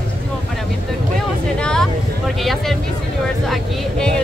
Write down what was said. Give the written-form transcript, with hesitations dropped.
Para mí estoy muy emocionada porque ya sé el Miss Universo aquí en el